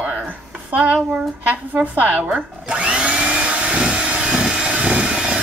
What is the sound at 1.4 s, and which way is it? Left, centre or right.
Blender, right.